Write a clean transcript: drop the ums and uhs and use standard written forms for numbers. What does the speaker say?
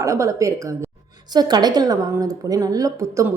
பளபளப்பே இருக்காது. ஸோ கடைகளில் வாங்கினது போல நல்ல புத்தம்.